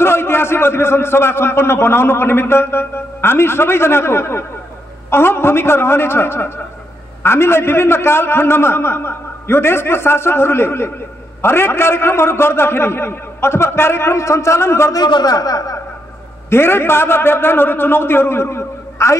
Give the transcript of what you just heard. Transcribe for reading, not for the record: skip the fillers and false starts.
ऐतिहासिक अधिवेशन सभा सम्पन्न बनाउनको निमित्त हामी सबैजनाको अहम भूमिका रहनेछ। हामीलाई विभिन्न कालखण्डमा यो देशको शासकहरूले हरेक कार्यक्रमहरू गर्दाखेरि अथवा कार्यक्रम सञ्चालन गर्दै गर्दा धेरै बाधा व्यवधानहरू, चुनौतीहरू।